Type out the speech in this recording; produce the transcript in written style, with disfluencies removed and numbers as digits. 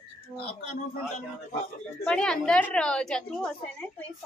પણ એ અંદર જતું હશે ને તો એ.